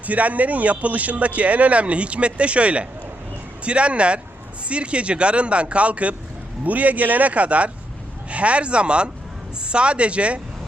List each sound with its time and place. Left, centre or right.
0.0 s a man's voice: right